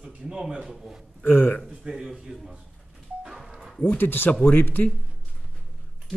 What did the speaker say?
Στο κοινό μέτωπο της περιοχής μας. Ούτε τις απορρίπτει,